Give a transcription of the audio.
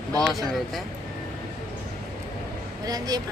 బాగుంది అయితే. మరి.